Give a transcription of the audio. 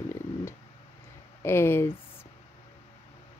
Is.